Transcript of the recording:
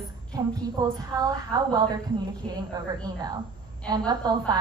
Can people tell how well they're communicating over email? And what they'll find